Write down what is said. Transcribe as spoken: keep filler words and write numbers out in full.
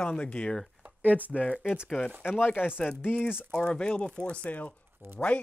On the gear. It's there, it's good. And like I said, these are available for sale right